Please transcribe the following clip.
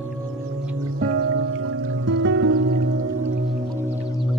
(no speech)